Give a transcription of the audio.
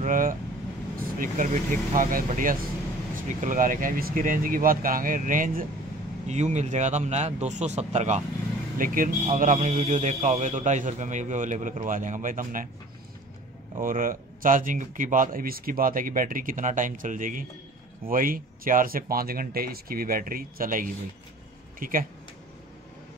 और स्पीकर भी ठीक ठाक है, बढ़िया स्पीकर लगा रखे हैं। इसकी रेंज की बात करांगे, रेंज you मिल जाएगा तुमने 270 का, लेकिन अगर अपनी वीडियो देखा होगे तो 250 रुपये में ये भी अवेलेबल करवा देंगे भाई तुमने। और चार्जिंग की बात, अब इसकी बात है कि बैटरी कितना टाइम चल जाएगी, वही 4 से 5 घंटे इसकी भी बैटरी चलेगी भाई, ठीक है।